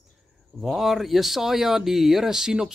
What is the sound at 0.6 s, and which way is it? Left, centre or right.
Speech, centre.